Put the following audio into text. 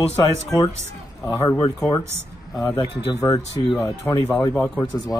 Full-size courts, hardwood courts that can convert to 20 volleyball courts as well.